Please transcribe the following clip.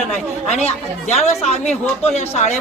नाही. आणि ज्यावेळेस आम्ही होतो या शाळे.